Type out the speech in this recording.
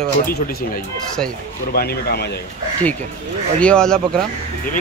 छोटी छोटी सिंगाई है। सही। कुर्बानी में काम आ जाएगा। ठीक है। और ये वाला बकरा? ये भी।